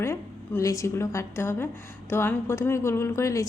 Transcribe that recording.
লেচিগুলো কাটতে হবে। তো আমি প্রথমে গোল গোল করে লেচি।